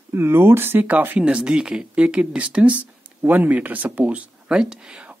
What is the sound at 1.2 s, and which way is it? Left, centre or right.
Speech, centre.